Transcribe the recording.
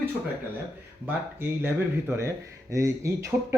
ছোট একটা lab, but এই ল্যাবের ভিতরে এই ছোট্ট।